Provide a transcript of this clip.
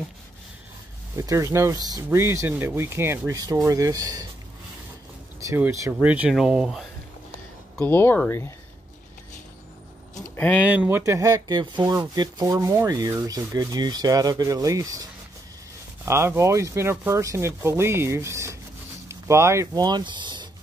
But there's no reason that we can't restore this to its original glory. And what the heck, get four more years of good use out of it at least. I've always been a person that believes buy it once,